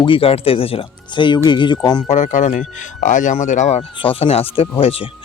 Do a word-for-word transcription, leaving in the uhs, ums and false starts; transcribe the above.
উগি কাটতে এসেছিলাম। সেই উগি কিছু কম পড়ার কারণে আজ আমাদের আবার শ্মশানে আসতে হয়েছে।